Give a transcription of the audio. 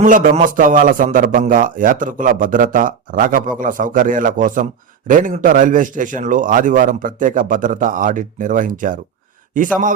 తిరుమల బ్రహ్మోత్సవాల సందర్భంగా యాత్రికుల భద్రత, రాకపోకల సౌకర్యాల కోసం రేణిగుంట రైల్వే స్టేషన్లో ఆదివారం ప్రత్యేక భద్రతా ఆడిట్ నిర్వహించారు. ఈ